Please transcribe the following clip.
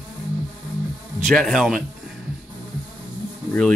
Jet helmet. Really